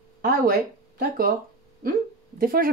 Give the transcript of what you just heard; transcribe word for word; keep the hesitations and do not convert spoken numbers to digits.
Ah ouais, d'accord. Hmm, des fois,